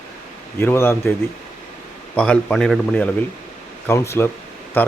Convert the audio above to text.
20ஆம் தேதி பகல் 12 மணி அளவில் கவுன்சிலர்.